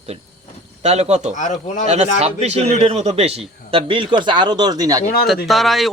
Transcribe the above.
তাহলে কত? 26 ইউনিটের মতো বেশি। তা বিল করছে আরো 10 দিন আগে। তারা এই।